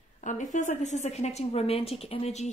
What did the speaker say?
It feels like this is a connecting romantic energy